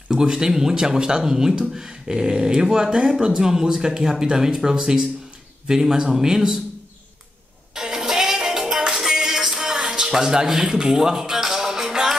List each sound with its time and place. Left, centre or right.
0.1 s speech: centre
7.7 s music: centre